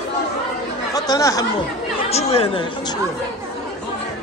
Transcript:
حط هنا حمو، حط شوية هنا، حط شوية.